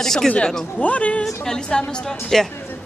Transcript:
Det kommer til at gå hurtigt. Skal jeg lige starte med at stå? Ja.